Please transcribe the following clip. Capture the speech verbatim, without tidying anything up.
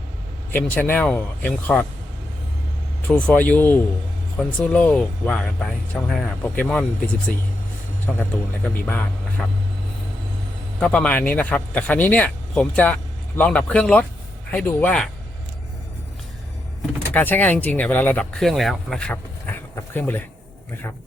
M Channel M C O T True for You คนสู้โลกว่ากันไปช่อง ห้า โปเกมอนปี สิบสี่ ช่องการ์ตูนอะไรก็มีบ้างนะครับ ก็ประมาณนี้นะครับ แต่คราวนี้เนี่ยผมจะลองดับเครื่องรถให้ดูว่า การใช้งานจริงๆเนี่ยเวลาเราดับเครื่องแล้วนะครับอ่ะดับเครื่องไปเลยนะครับ